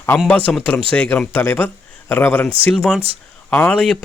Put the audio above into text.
அம்பாசமுத்திரம் சேகரம் தலைவர் ரெவரண்ட் சில்வான்ஸ், ஆலய